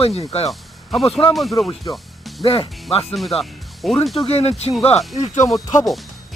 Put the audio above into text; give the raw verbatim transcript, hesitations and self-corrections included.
엔진일까요? 한번 손 한번 들어보시죠. 네, 맞습니다. 오른쪽에 있는 친구가 일 점 오 터보.